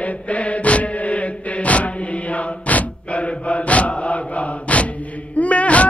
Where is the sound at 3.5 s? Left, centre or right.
Left.